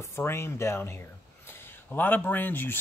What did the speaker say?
Frame down here. A lot of brands use